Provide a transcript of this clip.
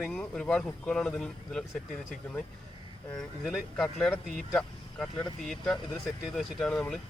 റിങ്ങും ഒരുപാട് ഹുക്കുകളാണ് ഇതിൽ സെറ്റ് ചെയ്ത് വെച്ചിരിക്കുന്നത്. ഇതിൽ കട്ട്ലയുടെ തീറ്റ ഇതിൽ സെറ്റ് ചെയ്ത് വെച്ചിട്ടാണ് നമ്മൾ.